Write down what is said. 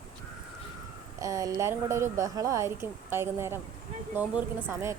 എല്ലാവരും കൂടെ ഒരു ബഹളമായിരിക്കും വൈകുന്നേരം നോമ്പ് തുറക്കുന്ന സമയമൊക്കെ.